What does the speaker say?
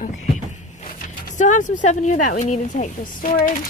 Okay. Still have some stuff in here that we need to take to storage.